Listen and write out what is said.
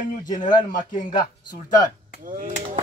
General Makenga Sultan.